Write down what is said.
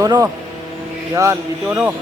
Uno. Yan, 21.